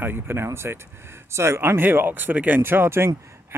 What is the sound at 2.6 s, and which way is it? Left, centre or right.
Speech, right.